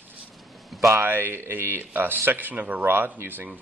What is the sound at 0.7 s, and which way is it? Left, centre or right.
Speech, right.